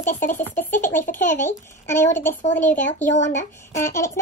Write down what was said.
So this is specifically for curvy, and I ordered this for the new girl, Yolanda, and it's